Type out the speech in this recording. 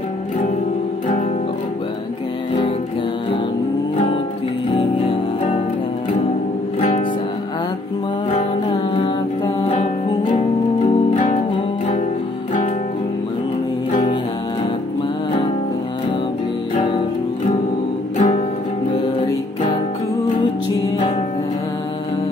Kau bagaikan mutiara saat menatapmu, ku melihat mata biru. Berikan ku cinta.